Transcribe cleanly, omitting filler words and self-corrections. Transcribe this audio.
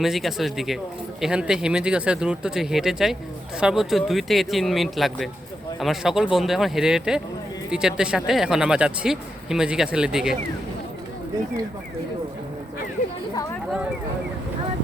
হিমেজি ক্যাসেলের দিকে। এখান থেকে হিমেজি ক্যাসেলের দূরত্ব যে হেঁটে যায় সর্বোচ্চ 2 থেকে 3 মিনিট লাগবে। আমার সকল বন্ধু এখন হেঁটে হেঁটে টিচারদের সাথে এখন আমরা যাচ্ছি হিমেজি ক্যাসেলের দিকে।